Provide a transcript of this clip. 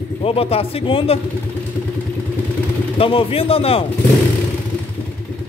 Vou botar a segunda. Estão ouvindo ou não?